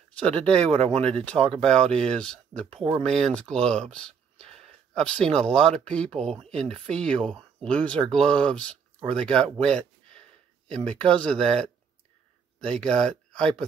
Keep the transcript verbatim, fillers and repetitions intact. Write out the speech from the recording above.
So today what I wanted to talk about is the poor man's gloves. I've seen a lot of people in the field lose their gloves or they got wet, and because of that, they got hypothermia.